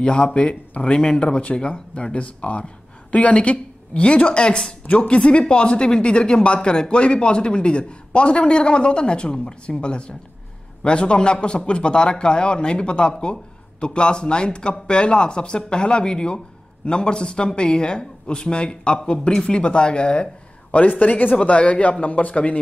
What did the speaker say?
यहाँ पे रिमाइंडर बचेगा, that is are. तो यानी कि ये जो x, जो किसी भी पॉजिटिव इंटीजर की हम बात कर रहे हैं, कोई भी positive integer, positive integer का मतलब होता है natural number, simple as that. वैसे तो हमने आपको सब कुछ बता रखा है और नहीं भी पता आपको तो क्लास 9th का सबसे पहला video number system पे ही है, उसमें आपको ब्रीफली बताया गया है और इस तरीके से बताया गया कि आप नंबर्स कभी नहीं।